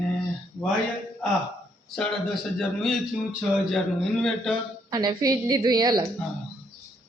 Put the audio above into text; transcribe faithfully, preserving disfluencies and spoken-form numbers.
Wire આ સાડા દસ હજારનું એ થયું, છ હજારનું ઇન્વર્ટર. અને ફ્રીજ લીધું એ અલગ. હા.